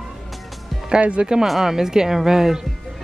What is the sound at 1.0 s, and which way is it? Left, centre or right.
Speech, right.